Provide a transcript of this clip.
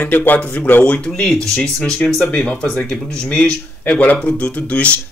44,8 litros. É isso que nós queremos saber. Vamos fazer aqui produto dos meios é igual ao produto dos